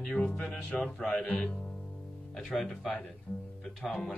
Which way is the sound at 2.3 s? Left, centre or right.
Centre.